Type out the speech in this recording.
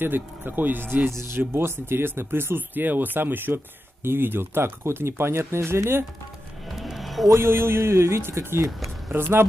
Какой здесь же босс, интересно, присутствует. Я его сам еще не видел. Так, какое-то непонятное желе. Ой-ой-ой-ой, видите, какие разнобойные.